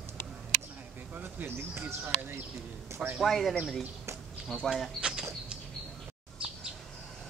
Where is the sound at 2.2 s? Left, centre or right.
Right.